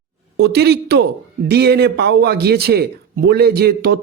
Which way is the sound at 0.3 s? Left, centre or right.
Right.